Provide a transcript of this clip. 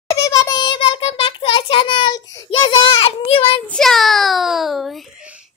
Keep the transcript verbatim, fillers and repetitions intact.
Everybody, welcome back to our channel, Yaza and Yuan Show.